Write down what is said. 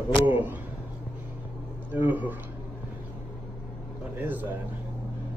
Oh. Ooh. What is that?